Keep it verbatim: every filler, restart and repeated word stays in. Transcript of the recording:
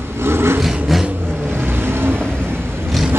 (no speech)